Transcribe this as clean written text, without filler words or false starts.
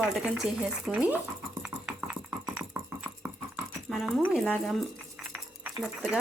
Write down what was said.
Water కింద చేసేసుకుని మనము ఇలాగ మెత్తగా.